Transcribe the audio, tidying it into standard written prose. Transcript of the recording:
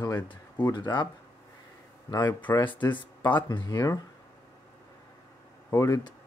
Until it booted up. Now you press this button here, hold it.